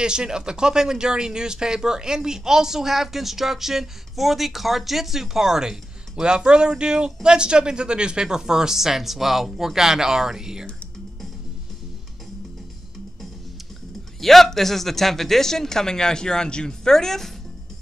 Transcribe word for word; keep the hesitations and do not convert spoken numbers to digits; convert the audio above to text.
Edition of the Club Penguin Journey newspaper, and we also have construction for the Cardjitsu Party. Without further ado, let's jump into the newspaper first since, well, we're kinda already here. Yep, this is the tenth edition coming out here on June thirtieth.